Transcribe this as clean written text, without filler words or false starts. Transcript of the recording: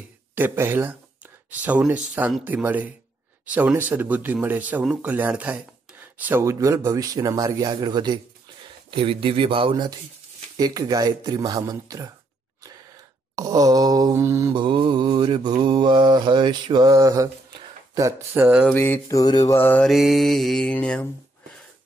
તે પહેલા સૌને શાંતિ મળે, સૌને સદબુદ્ધિ મળે, સૌનું કલ્યાણ થાય, સૌ ઉજ્જવલ ભવિષ્યના માર્ગે આગળ વધે તેવી દિવ્ય ભાવનાથી એક ગાયત્રી મહામંત્ર. ઓમ ભૂર્ભુવઃ સ્વઃ તત્સવિતુર્વરેણ્યમ.